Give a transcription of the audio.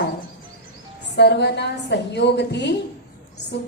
સર્વના સહયોગથી.